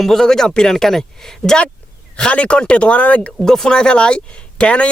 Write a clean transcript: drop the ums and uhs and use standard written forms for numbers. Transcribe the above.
বুঝো গই যে পিরান কেনে। যাক, খালি কণ্ঠে তোঁয়ারারে উগ্গা ফুনাই ফেলাই, কেন।